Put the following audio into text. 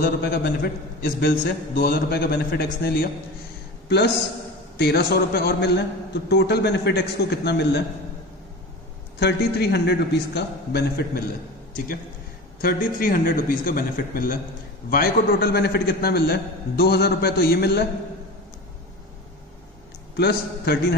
रुपए का बेनिफिट इस बिल से, 2000 रुपए का बेनिफिट एक्स ने लिया, प्लस 1300 रुपए और मिल रहा है, तो total benefit x को कितना मिल रहा है, 3300 रुपीज का बेनिफिट मिल रहा है। ठीक है, 3300 रुपीज का बेनिफिट मिल रहा है। वाई को टोटल बेनिफिट कितना मिल रहा है, 2000 रुपए तो ये मिल रहा है, प्लस 1300।